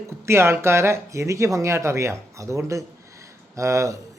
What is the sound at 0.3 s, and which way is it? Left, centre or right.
Speech, right.